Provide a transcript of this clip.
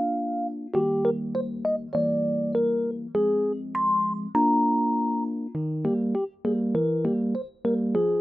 (no speech)